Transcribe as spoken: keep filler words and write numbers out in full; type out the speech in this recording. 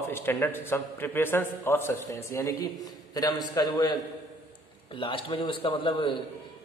Standard preparations of substance, यानी कि फिर हम इसका जो है लास्ट में जो इसका मतलब।